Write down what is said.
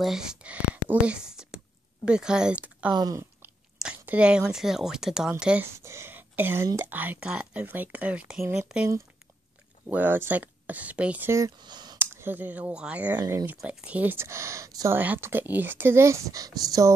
lisp because today I went to the orthodontist and I got a retainer thing where it's like a spacer, so there's a wire underneath my teeth, so I have to get used to this. So.